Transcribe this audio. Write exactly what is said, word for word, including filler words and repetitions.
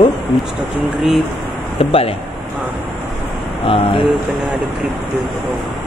Stocking grip. Tebal eh? Ha. Ha. Dia kena ada grip dia kat bawah.